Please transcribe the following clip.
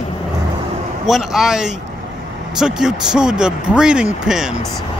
When I took you to the breeding pens.